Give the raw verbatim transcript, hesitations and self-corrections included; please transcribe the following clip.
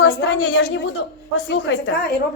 Стране, я ж не буду. Послухайте. І роблять.